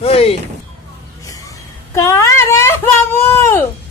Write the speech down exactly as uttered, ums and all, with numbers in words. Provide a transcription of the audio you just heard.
ओए। कहाँ रे बाबू?